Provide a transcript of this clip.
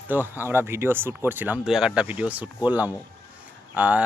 তো আমরা video shoot করছিলাম, দু একটা ভিডিও শ্যুট করলামও। আর।